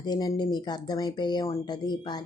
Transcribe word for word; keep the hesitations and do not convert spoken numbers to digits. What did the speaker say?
అదేనండి, మీకు అర్థమైపోయే ఉంటుంది ఈ పాటికి.